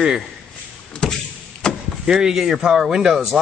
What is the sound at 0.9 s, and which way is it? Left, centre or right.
Door, centre.